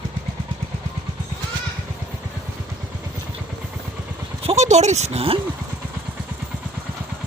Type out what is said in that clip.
Soko doris na.